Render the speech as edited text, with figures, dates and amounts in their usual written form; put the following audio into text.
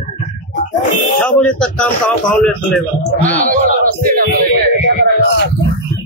6 बजे तक काम कहाँ कहाँ ले चलेगा।